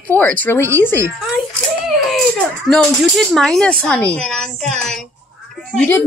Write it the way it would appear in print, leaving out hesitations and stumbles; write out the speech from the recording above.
4. It's really easy. I did! No, you did minus, honey. And I'm done. You did.